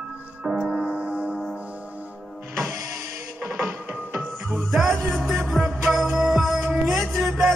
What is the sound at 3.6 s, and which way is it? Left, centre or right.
Music, right.